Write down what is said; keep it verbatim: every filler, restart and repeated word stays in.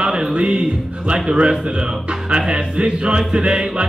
Out and leave like the rest of them. I had six joints today like.